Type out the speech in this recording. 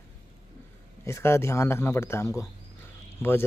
इसका ध्यान रखना पड़ता है हमको बहुत।